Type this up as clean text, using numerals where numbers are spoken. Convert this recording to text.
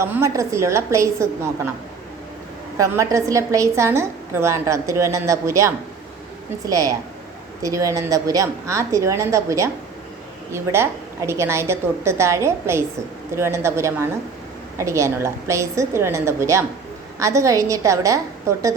From അഡ്രസ്സിലുള്ള place നോക്കണം. From അഡ്രസ്സിലെ പ്ലേസാണ് Trivandrum, Thiruvananthapuram. മനസ്സിലായ? തിരുവനന്തപുരം. ആ തിരുവനന്തപുരം ഇവിടെ അടിക്കണം. അതിന്റെ തൊട്ട് താഴെ പ്ലേസ് തിരുവനന്തപുരമാണ് അടിക്കാനുള്ള പ്ലേസ്, തിരുവനന്തപുരം. അത് കഴിഞ്ഞിട്ട് അവിടെ തൊട്ട്.